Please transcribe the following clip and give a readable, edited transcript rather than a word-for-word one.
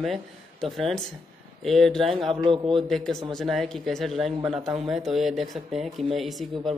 में। तो फ्रेंड्स, ये ड्राइंग आप लोगों को देख के समझना है कि कैसे ड्राइंग बनाता हूँ मैं। तो ये देख सकते हैं कि मैं इसी के ऊपर।